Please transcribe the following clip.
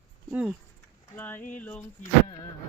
ไหลลงที่หน้า